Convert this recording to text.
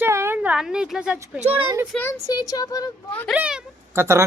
ఏంద్రా అన్ని ఇట్లా చచ్చిపోయి. చూడండి ఫ్రెండ్స్, ఈ చేపలు. Kataran.